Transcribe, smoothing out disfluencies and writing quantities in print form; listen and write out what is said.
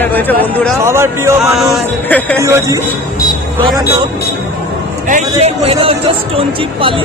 রয়েছে বন্ধুরা, সবার প্রিয় মানুষ প্রিয়জিৎ। এই যে এটা হচ্ছে স্টোন চিপ পালি।